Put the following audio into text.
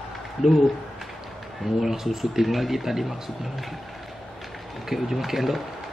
Duh, mau langsung shooting lagi tadi maksudnya mungkin. Oke, Uzumaki Endo.